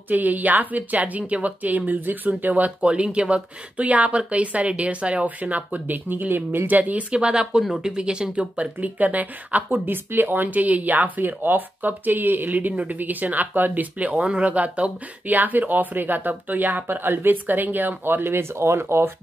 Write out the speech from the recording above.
चाहिए या फिर चार्जिंग के वक्त चाहिए, म्यूजिक सुनते वक्त, कॉलिंग के वक्त। तो यहाँ पर कई सारे ढेर सारे ऑप्शन आपको देखने के लिए मिल जाती है। इसके बाद आपको नोटिफिकेशन के ऊपर क्लिक करना है। आपको डिस्प्ले ऑन चाहिए या फिर ऑफ कब चाहिए एलईडी नोटिफिकेशन, आपका डिस्प्ले ऑन रहेगा तब या फिर ऑफ रहेगा तब। तो यहाँ पर ऑलवेज करेंगे हम, always on off.